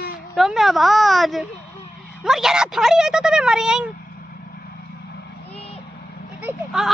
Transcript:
रम्या बाज। मर गया ना, थाड़ी है तो तुम्हें मरे आई।